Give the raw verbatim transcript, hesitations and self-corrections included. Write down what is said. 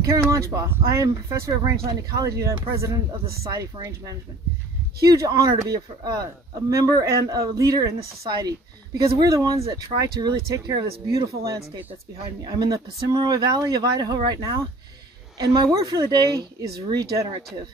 Karen Launchbaugh. I am professor of rangeland ecology and I'm president of the Society for Range Management. Huge honor to be a, uh, a member and a leader in the society because we're the ones that try to really take care of this beautiful landscape that's behind me. I'm in the Pahsimeroi Valley of Idaho right now, and my word for the day is regenerative.